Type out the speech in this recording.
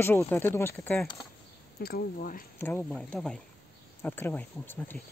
Желтая, а ты думаешь, какая? Голубая. Голубая. Давай. Открывай, будем смотреть.